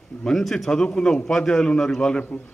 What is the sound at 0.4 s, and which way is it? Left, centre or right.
Speech, centre.